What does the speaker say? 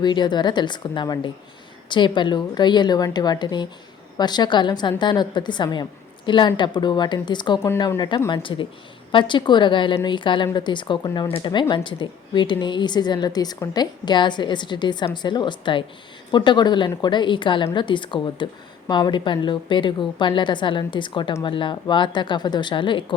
Video ద్వారా తెలుసుకుందామండి. చేపలు, రొయ్యలు వంటి వాటిని వర్షాకాలం సంతానోత్పత్తి సమయం. ఇలాంటప్పుడు వాటిని తీసుకోకుండా ఉండటం మంచిది. పచ్చి కూరగాయలను ఈ కాలంలో తీసుకోకుండా ఉండటమే మంచిది. వీటిని ఈ సీజన్లో తీసుకుంటే గ్యాస్, ఎసిడిటీ సమస్యలు వస్తాయి. పుట్టగొడుగులను కూడా ఈ కాలంలో తీసుకోవద్దు. మామిడి పండ్లు, పెరుగు, పండ్ల రసాలను తీసుకోవటం వల్ల వాత, కఫ దోషాలు ఎక్కువ.